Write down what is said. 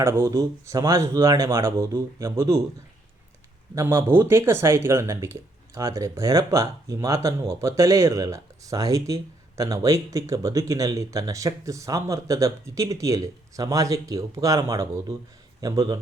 ಮಾಡಬಹುದು, ಸಮಾಜ ಸುಧಾರಣೆ ಮಾಡಬಹುದು ಎಂಬುದು ನಮ್ಮ ಬಹುತೇಕ ಸಾಹಿತಿಗಳ ನಂಬಿಕೆ. ಆದರೆ ಭೈರಪ್ಪ ಈ ಮಾತನ್ನು ಒಪ್ಪುತ್ತಲೇ ಇರಲಿಲ್ಲ. ಸಾಹಿತಿ ತನ್ನ ವೈಯಕ್ತಿಕ ಬದುಕಿನಲ್ಲಿ ತನ್ನ ಶಕ್ತಿ ಸಾಮರ್ಥ್ಯದ ಇತಿಮಿತಿಯಲ್ಲಿ ಸಮಾಜಕ್ಕೆ ಉಪಕಾರ ಮಾಡಬಹುದು ಎಂಬುದನ್ನು.